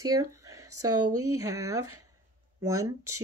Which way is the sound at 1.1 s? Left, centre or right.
Right.